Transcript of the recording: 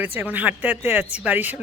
এখন হাঁটতে হাঁটতে যাচ্ছি বাড়ির সামনে।